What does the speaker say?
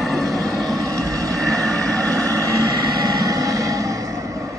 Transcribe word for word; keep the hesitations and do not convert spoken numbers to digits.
(no speech)